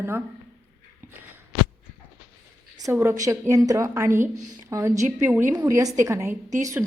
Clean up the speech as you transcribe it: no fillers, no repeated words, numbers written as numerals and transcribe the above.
संरक्षक यंत्र आणि जी पिवळी मोहरी असते का नाही, ती सुद्धा.